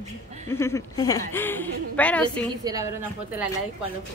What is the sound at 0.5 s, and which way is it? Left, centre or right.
A woman's voice, centre.